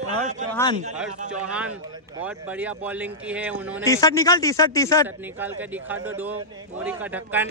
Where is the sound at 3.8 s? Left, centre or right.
Centre.